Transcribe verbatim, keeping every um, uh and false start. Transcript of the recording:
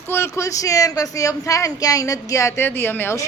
School ખુલશે ને પછી એમ થાય ને ક્યાંય નથી ગયા, તે દી અમે આવશું.